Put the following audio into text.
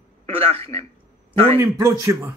Udahnem. Punim plućima.